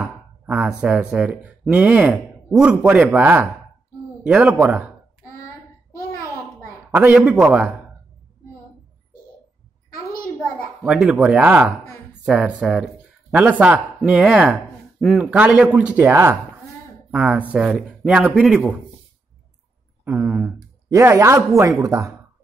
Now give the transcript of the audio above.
ஆ சரி சரி. நீ ஊருக்கு போறியப்பா? எதில் போகிற? அதான் எப்படி போவ? வண்டியில் போறியா? சரி சரி. நல்லா நீ காலையிலே குளிச்சிட்டியா? ஆ சரி. நீ அங்கே பின்னாடி போ. ம். யார் பூ வாங்கி கொடுத்தா?